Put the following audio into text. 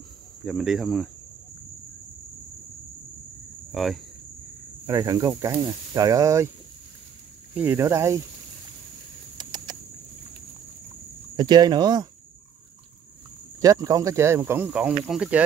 Giờ mình đi thôi mọi người. Rồi ở đây Thuận có một cái nè. Trời ơi, cái gì nữa đây? Cá chê nữa. Chết con cá chê mà còn con cá chê.